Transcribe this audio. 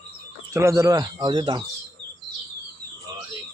ચલો દરવા આવજો તા.